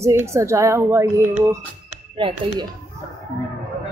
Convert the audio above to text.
एक सजाया हुआ ये वो रहता ही है।